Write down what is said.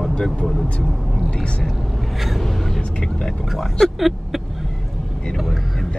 My big brother too. I'm decent. I just kick back and watch. Anyway, in